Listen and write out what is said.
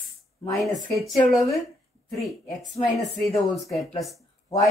Minus h எவ்வளவு? 3. X minus 3 the whole square plus y.